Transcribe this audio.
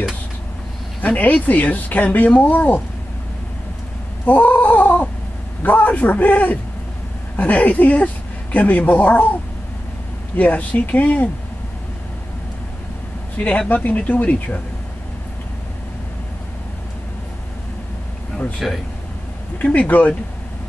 An atheist can be immoral. Oh, God forbid. An atheist can be moral? Yes, he can. See, they have nothing to do with each other. Okay. You can be good.